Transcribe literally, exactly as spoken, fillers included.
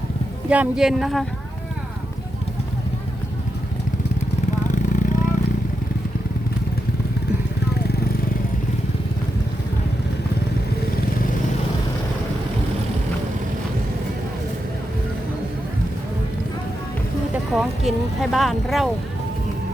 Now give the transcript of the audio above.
ยามเย็นนะคะ มีแต่ของกินไทยบ้านเรา